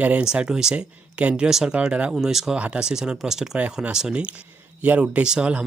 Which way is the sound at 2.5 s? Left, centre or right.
Right.